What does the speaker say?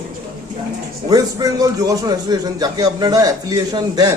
West Bengal যোগাসন association, যাকে আপনারা অ্যাফিলিয়েশন দেন।